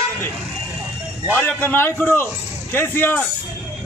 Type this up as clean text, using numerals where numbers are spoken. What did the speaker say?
వారి యొక్క నాయకుడు కేసీఆర్.